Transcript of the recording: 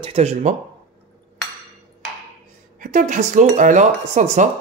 تحتاج الماء حتى تحصلوا على صلصه.